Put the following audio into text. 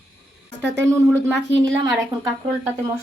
মাছটাতে নুন হলুদ মাখিয়ে নিলাম। আর এখন কাঁকরোলটাতে মশলা।